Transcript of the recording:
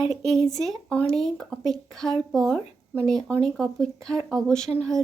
আর এই যে অনেক অপেক্ষার পর, মানে অনেক অপেক্ষার অবসান।